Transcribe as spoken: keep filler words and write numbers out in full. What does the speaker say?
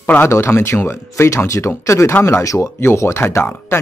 布拉德他们听闻非常激动，这对他们来说诱惑太大了。但。